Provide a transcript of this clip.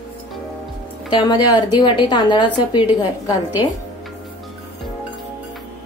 त्यामध्ये अर्धी वाटी तांदळाचं पीठ घालते.